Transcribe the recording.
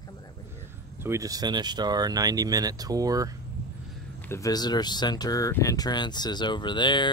Coming over here. So we just finished our 90-minute tour. The visitor center entrance is over there.